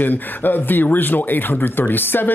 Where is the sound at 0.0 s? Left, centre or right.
Left.